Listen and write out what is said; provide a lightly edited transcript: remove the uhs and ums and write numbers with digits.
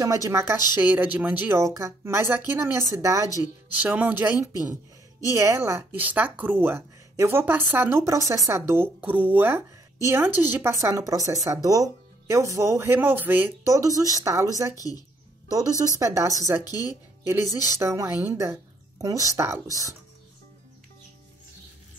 Chama de macaxeira, de mandioca, mas aqui na minha cidade chamam de aipim. E ela está crua. Eu vou passar no processador crua e antes de passar no processador, eu vou remover todos os talos aqui. Todos os pedaços aqui, eles estão ainda com os talos.